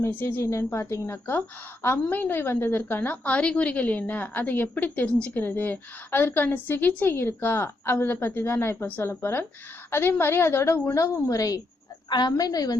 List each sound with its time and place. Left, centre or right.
0.0 s a woman's voice: left
12.0 s a woman's voice: left